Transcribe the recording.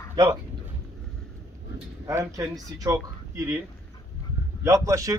Gel bakayım. Hem kendisi çok iri. Yaklaşık